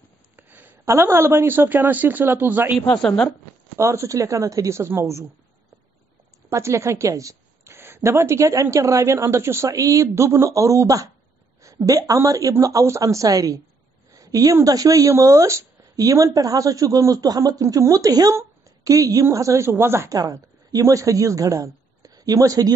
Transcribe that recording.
علامہ البانی صٲب چھِ اَنان سلسلۃ الضعیفہس اندر اور سُہ چھُ لیکھان اَتھ حدیثس موضوع۔ پتہٕ چھِ لیکھان کیازِ؟ دپان تِکیازِ اَمہِ کٮ۪ن راوین اندر چھُ سعید ابن عروبہ بیٚیہِ عمر ابن اوس انصاری، یِم دۄشوے یِم ٲسۍ، یِمن پٮ۪ٹھ ہسا چھُ گوٚمُت تہمت، یِم چھِ مُتہِم کہِ یِم ہسا ٲسۍ وضع کران، یِم ٲسۍ حدیث گھڑان، یِم ٲسۍ حدیث۔